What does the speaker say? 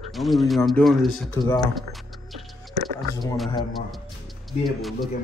The only reason I'm doing this is because I just want to be able to look at